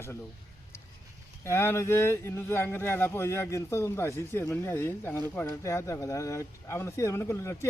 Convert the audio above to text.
আসলে এখন ওই যে ইনু যে আঙ্গের এটা ওই একদিন তদন্ত আসিল, চেয়ারম্যান নিয়ে আসিল, আঙ্গের কয়টা টেহা দেখা আমরা চেয়ারম্যান করলে।